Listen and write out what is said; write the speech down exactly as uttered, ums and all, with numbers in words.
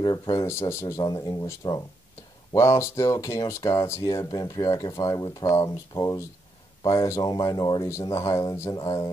Tudor predecessors on the English throne. While still King of Scots, he had been preoccupied with problems posed by his own minorities in the Highlands and Islands.